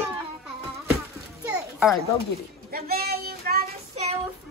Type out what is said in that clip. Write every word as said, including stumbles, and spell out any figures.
All right, go get it. The bear, you gotta share with.